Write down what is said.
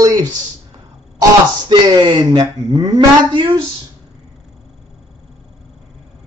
Leafs, Auston Matthews.